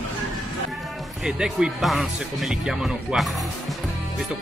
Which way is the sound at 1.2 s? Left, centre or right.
Centre.